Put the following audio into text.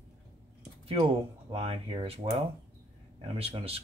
fuel line here as well. And I'm just going to